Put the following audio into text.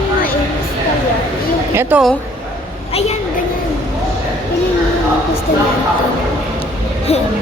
Nga eh, mas kaya. Yung, Ito, oh. Ayan, ganyan. Ganyan yung gusto ni Anton.